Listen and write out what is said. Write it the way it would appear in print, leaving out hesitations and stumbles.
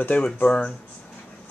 But they would burn.